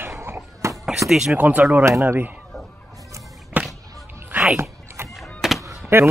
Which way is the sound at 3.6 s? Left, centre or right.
Right.